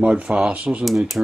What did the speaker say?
Mud fossils, and they turn.